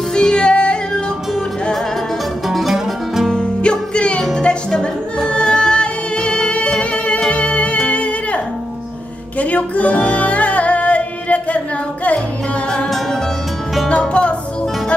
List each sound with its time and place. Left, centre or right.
0.1 s yodeling: centre
2.4 s music: centre
3.3 s music: centre
9.4 s music: left
13.8 s music: left